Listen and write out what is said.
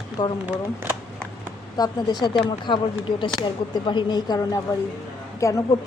গরম গরম। তো আপনাদের সাথে আমার খাবার ভিডিওটা শেয়ার করতে পারিনি, এই কারণে আবার কেন করতে।